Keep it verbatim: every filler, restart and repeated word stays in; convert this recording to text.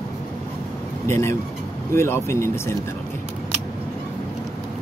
Then I will open in the center, okay?